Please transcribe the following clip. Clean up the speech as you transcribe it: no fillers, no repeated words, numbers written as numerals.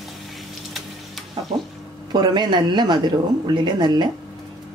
അപ്പോൾ പുറമേ നല്ല മധുരവും ഉള്ളിൽ നല്ല